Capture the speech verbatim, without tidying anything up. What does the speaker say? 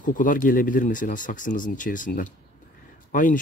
Kokular gelebilir mesela saksınızın içerisinden. Aynı.